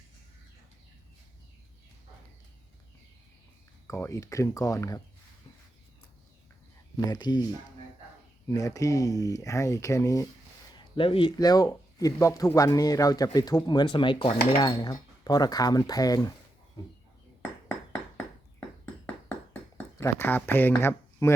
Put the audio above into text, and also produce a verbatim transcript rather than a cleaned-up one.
ก่ออิฐครึ่งก้อนครับ เนื้อที่ เนื้อที่ให้แค่นี้ แล้วอิฐแล้วอิฐบล็อกทุกวันนี้เราจะไปทุบเหมือนสมัยก่อนไม่ได้นะครับ เพราะราคามันแพง ราคาแพงครับเมื่อ